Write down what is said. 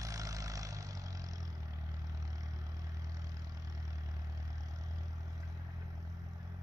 (no speech)